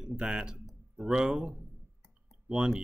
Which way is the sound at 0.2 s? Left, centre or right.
Centre.